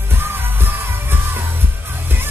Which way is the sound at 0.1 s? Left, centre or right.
Right.